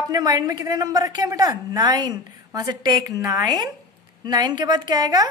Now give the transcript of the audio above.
आपने माइंड में कितने नंबर रखे हैं बेटा? 9। वहां से टेक 9, 9 के बाद क्या आएगा?